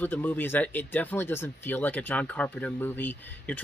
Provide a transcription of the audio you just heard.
With the movie is that it definitely doesn't feel like a John Carpenter movie. You're